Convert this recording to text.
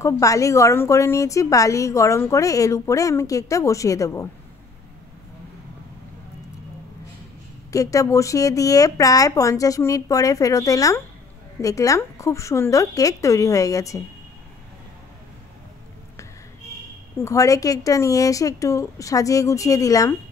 খুব বালি গরম করে নিয়েছি। বালি গরম করে এর উপরে আমি কেকটা বসিয়ে দেব। কেকটা বসিয়ে দিয়ে প্রায় 50 মিনিট পরে ফেরত এলাম, দেখলাম খুব সুন্দর কেক তৈরি হয়ে গেছে। ঘরে কেকটা নিয়ে এসে একটু সাজিয়ে গুছিয়ে দিলাম।